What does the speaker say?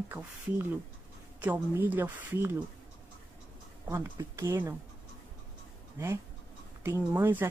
O filho, que humilha o filho quando pequeno, né? Tem mães.